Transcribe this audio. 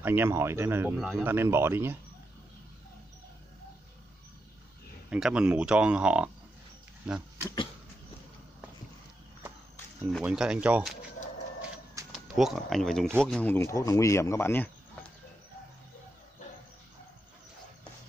Anh em hỏi thế là chúng ta nên bỏ đi nhé. Anh cắt một mủ cho họ. Đây. Mủ anh cắt anh cho. Thuốc anh phải dùng thuốc chứ không dùng thuốc là nguy hiểm các bạn nhé.